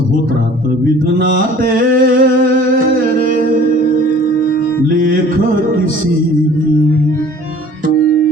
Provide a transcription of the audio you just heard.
होत राहतं. विधना तेरे लेख किसी की.